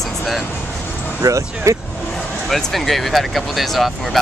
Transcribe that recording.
Since then. Really? But it's been great. We've had a couple days off and we're about